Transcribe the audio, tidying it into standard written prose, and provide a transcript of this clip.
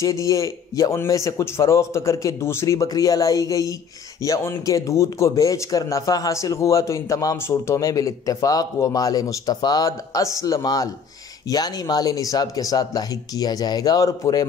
दिए या उनमें से कुछ फ़रोख्त करके दूसरी बकरियां लाई गई या उनके दूध को बेचकर नफ़ा हासिल हुआ, तो इन तमाम सूरतों में बिल इत्तेफ़ाक़ वो माल मुस्तफ़ाद असल माल यानी माल निसाब के साथ लाहिक किया जाएगा और पूरे।